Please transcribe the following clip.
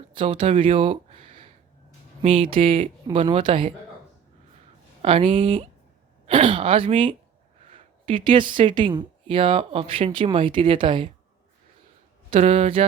चौथा व्हिडिओ मी इथे बनवत आहे आणि आज मी TTS setting या ऑप्शनची माहिती देत आहे. तर ज्या